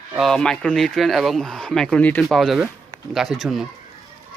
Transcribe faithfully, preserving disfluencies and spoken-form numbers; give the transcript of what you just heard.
Micronutrient এবং micronutrient পাওয়া যাবে গাছের জন্য।